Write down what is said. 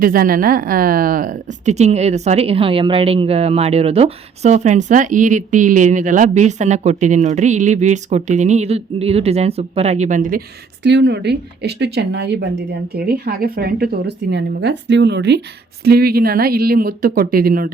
ಡಿಸೈನನ್ನು stitching ಇದು, ಸಾರಿ, embroidering ಮಾಡಿರೋದು. So friends, ಈ ರೀತಿ ಇಲ್ಲಿ ಏನಿದೆಲ್ಲ ಬೀಡ್ಸನ್ನು ಕೊಟ್ಟಿದ್ದೀನಿ ನೋಡ್ರಿ. ಇಲ್ಲಿ ಬೀಡ್ಸ್ ಕೊಟ್ಟಿದ್ದೀನಿ. ಇದು ಡಿಸೈನ್ ಸೂಪರ್ ಆಗಿ ಬಂದಿದೆ. ಸ್ಲೀವ್ ನೋಡ್ರಿ, ಎಷ್ಟು ಚೆನ್ನಾಗಿ ಬಂದಿದೆ ಅಂತೇಳಿ. ಹಾಗೆ ಫ್ರಂಟ್ ತೋರಿಸ್ತೀನಿ ನಾನು ನಿಮ್ಗೆ. ಸ್ಲೀವ್ ನೋಡ್ರಿ, ಸ್ಲೀವಿಗೆ ನಾನು ಇಲ್ಲಿ ಮುತ್ತು ಕೊಟ್ಟಿದ್ದೀನಿ ನೋಡ್ರಿ.